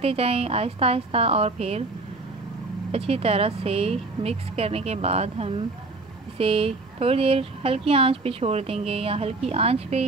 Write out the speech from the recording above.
जाएं आहिस्ता आहिस्ता और फिर अच्छी तरह से मिक्स करने के बाद हम इसे थोड़ी देर हल्की आंच पे छोड़ देंगे या हल्की आंच पे।